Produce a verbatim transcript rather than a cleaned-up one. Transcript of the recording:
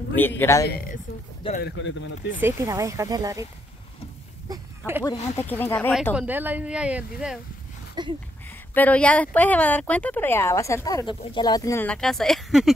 Ni grave. Ya la voy a esconder también. Sí, te la voy a esconderla ahorita. Apure antes que venga Beto. Voy a esconderla ahí en el video. Pero ya después se va a dar cuenta, pero ya va a ser tarde, pues ya la va a tener en la casa. Ya.